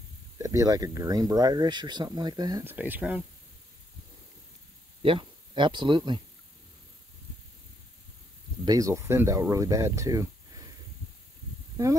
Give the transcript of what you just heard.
That'd be like a greenbrierish or something like that. Space crown? Yeah, absolutely. Basil thinned out really bad too. I don't